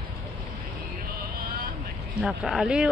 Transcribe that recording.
Nakaaliw.